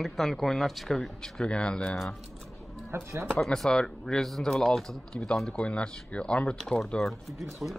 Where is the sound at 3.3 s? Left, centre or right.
Centre.